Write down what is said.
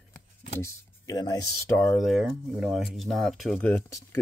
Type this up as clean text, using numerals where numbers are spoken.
At least get a nice star there, even though he's not up to a good